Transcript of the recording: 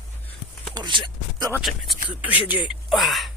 Kurczę, zobaczymy, co tu się dzieje.